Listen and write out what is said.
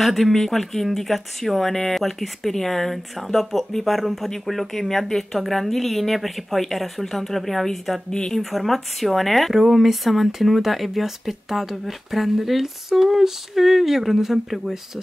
Datemi qualche indicazione, qualche esperienza. Dopo vi parlo un po' di quello che mi ha detto a grandi linee, perché poi era soltanto la prima visita di informazione. Promessa mantenuta e vi ho aspettato per prendere il sushi. Io prendo sempre questo.